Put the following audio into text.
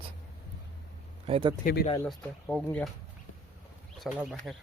नाही तर ते बी राहिलं असतं. पाहून घ्या, चला बाहेर.